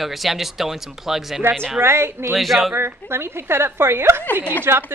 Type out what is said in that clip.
Yogurt. See, I'm just throwing some plugs in right now. That's right, name dropper. Let me pick that up for you. I think you dropped the